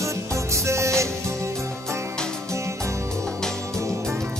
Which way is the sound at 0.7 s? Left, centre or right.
Right.